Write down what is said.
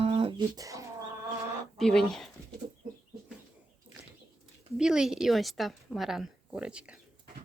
Від півень білий і ось та маран курочка.